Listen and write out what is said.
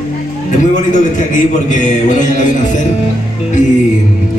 Es muy bonito que esté aquí porque, bueno, ya la vi nacer y